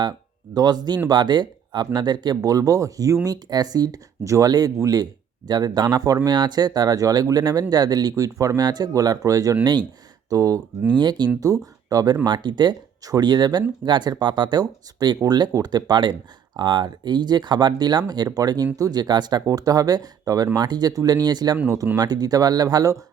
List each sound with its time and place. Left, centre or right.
0.5 s speech: right
3.2 s speech: right
10.9 s speech: right
11.3 s speech: right
12.2 s speech: right
14.6 s speech: right